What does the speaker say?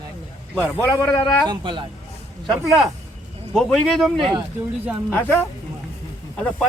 बरं, बोला बरं दादा. संपला. संपला? भोग होई गई तुमने? असं आता.